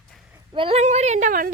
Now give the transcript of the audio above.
വെള്ളം കോരി എന്റെ മണ്ട.